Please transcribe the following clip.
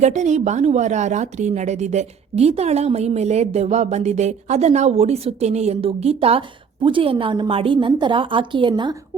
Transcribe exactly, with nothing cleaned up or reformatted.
ಘಟನೆ ಭಾನುವಾರ ರಾತ್ರಿ ನಡೆದಿದೆ. ಗೀತಾಳ ಮೈ ಮೇಲೆ ದೆವ್ವ ಬಂದಿದೆ, ಅದನ್ನ ಓಡಿಸುತ್ತೇನೆ ಎಂದು ಗೀತಾ ಪೂಜೆಯನ್ನ ಮಾಡಿ ನಂತರ ಆಕೆಯನ್ನ.